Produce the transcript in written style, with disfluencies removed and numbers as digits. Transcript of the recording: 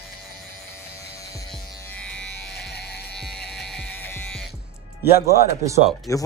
E agora, pessoal, eu vou